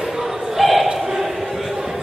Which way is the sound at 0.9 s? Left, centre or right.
Centre.